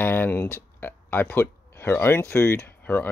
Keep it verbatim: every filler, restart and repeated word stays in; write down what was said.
And I put her own food, her own.